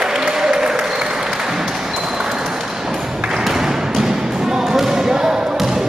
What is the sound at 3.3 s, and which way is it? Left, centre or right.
Music, centre.